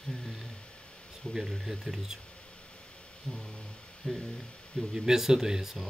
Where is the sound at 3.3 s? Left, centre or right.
Left.